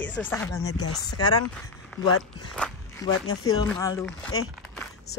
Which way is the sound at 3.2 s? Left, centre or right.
Left.